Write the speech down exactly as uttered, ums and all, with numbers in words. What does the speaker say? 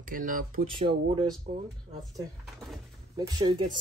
Okay, now put your waters on after. Make sure you get.